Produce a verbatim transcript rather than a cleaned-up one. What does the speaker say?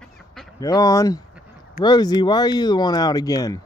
Go on. Rosie, why are you the one out again?